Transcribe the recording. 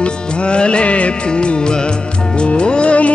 ভালে পোৱা। অ।